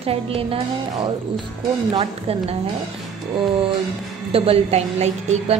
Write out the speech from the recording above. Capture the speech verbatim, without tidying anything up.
Thread लेना है और उसको नॉट करना है double time, like एक बार।